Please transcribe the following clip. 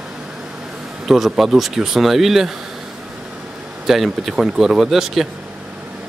Тоже подушки установили. Тянем потихоньку РВДшки.